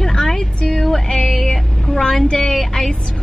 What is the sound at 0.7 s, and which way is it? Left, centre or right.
Music, centre.